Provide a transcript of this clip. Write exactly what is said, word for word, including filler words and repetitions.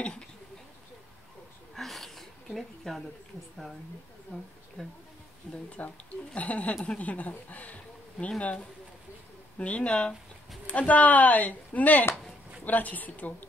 Ne bih htjela da te predstavim. Ok, daj, čao. Nina. Nina. Nina. A daj! Ne! Vraćaj se tu.